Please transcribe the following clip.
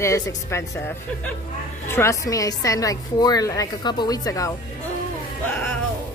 It is expensive. Trust me, I sent like four like a couple weeks ago. Oh, wow.